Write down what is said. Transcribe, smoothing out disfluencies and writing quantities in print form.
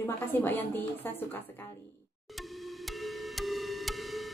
Terima kasih Mbak Yanti, saya suka sekali.